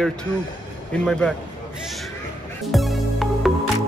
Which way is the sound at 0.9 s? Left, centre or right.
Centre.